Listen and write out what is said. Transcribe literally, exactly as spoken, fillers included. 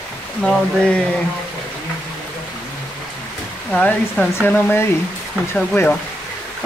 No, de... A distancia no me di, mucha hueva.